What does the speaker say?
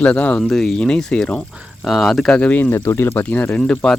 தான் வந்து இணை சேரும். அதுக்காகவே இந்த தொட்டியில் பார்த்திங்கன்னா 2.